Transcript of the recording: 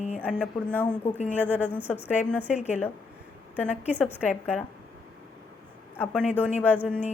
Annapurna home कुकिंगला जर अजून subscribe नसेल केलं तर नक्की सबस्क्राईब करा. आपण हे दोन्ही बाजूंनी.